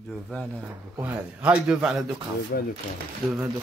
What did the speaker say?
2 20. وهذه هاي 2 20 على 2 40. 2 20. 2 20.